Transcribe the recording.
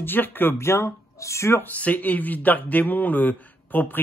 Dire que bien sûr, c'est Heavy Dark Demon le propriétaire.